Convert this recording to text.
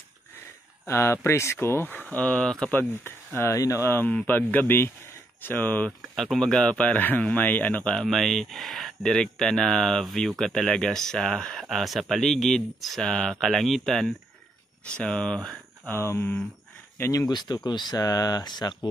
Presko kapag paggabi. So kumbaga parang may ano ka, may direkta na view ka talaga sa paligid, sa kalangitan. So yan yung gusto ko sa.